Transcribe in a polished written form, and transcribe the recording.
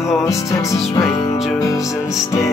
Horse, Texas Rangers instead.